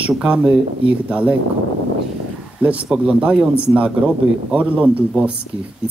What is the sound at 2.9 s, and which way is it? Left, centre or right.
Speech, centre.